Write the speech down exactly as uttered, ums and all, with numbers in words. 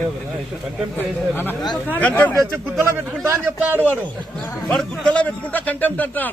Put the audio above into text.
Contempt చేసి గుద్దలో పెట్టుకుంటా అని చెప్తాడు వాడు. వాడు గుద్దలో పెట్టుకుంటా కంటెంప్ట్ అంటాడు.